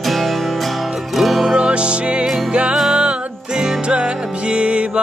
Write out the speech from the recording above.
ကိုယ်တော်ရှင်က သင့်အတွက် အဖြေပ